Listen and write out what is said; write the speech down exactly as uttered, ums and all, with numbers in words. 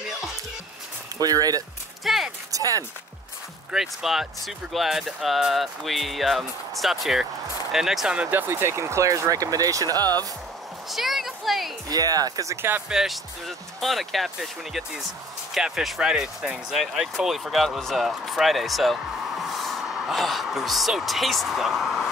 What do you rate it? ten. ten. Great spot. Super glad uh, we um, stopped here. And next time I'm definitely taking Claire's recommendation of sharing a plate. Yeah, because the catfish, there's a ton of catfish when you get these Catfish Friday things. I, I totally forgot it was uh, Friday, so. Ah, it was so tasty though.